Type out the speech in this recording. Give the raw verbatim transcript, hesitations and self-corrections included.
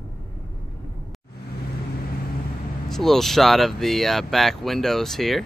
It's a little shot of the uh, back windows here.